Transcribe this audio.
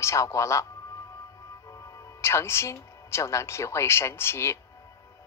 效果了。诚心就能体会神奇。